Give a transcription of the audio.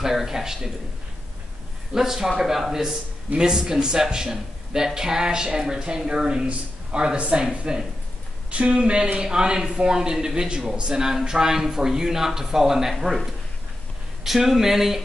Declare a cash dividend. Let's talk about this misconception that cash and retained earnings are the same thing. Too many uninformed individuals, and I'm trying for you not to fall in that group. Too many